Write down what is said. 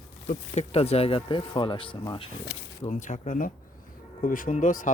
প্রত্যেকটা জায়গাতে ফল আসছে মাশাআল্লাহ, এবং ঝাঁকড়ানো খুবই সুন্দর।